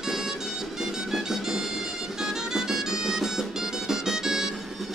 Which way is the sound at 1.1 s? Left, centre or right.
Centre.